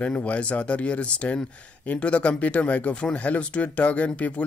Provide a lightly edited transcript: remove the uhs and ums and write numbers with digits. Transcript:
Voice other ear stand into the computer microphone helps to talk and people.